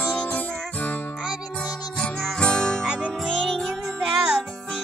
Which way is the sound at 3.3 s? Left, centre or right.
Centre.